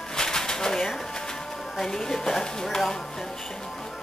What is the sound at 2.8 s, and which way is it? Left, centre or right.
Music, centre.